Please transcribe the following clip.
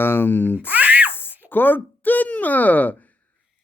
Korktun mu?